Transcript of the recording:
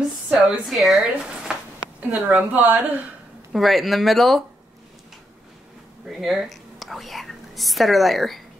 I'm so scared. And then REM pod. Right in the middle. Right here. Oh yeah. Set her there.